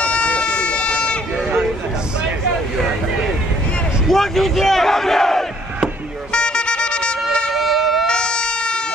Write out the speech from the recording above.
1, 2, 3!